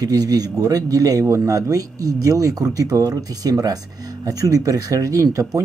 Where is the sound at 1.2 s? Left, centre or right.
Right.